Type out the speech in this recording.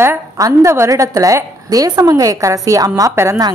அந்த வருடத்துல தேசமங்கையர்க்கரசி அம்மா பிறந்தாங்க.